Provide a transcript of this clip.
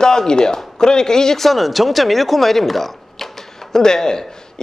더하기 1이야. 그러니까 이 직선은 정점이 1,1입니다. 근데